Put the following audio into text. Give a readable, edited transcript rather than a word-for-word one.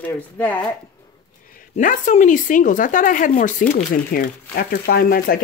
There's that. Not so many singles. I thought I had more singles in here after 5 months. I